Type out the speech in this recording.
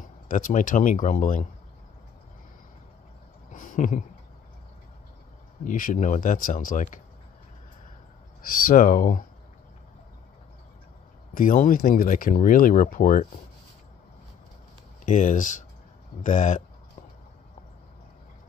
That's my tummy grumbling. You should know what that sounds like. So, the only thing that I can really report is that